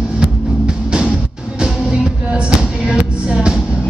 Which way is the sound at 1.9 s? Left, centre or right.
Centre.